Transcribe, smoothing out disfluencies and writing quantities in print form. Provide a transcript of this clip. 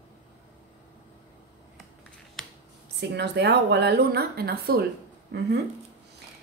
Signos de agua, la luna en azul.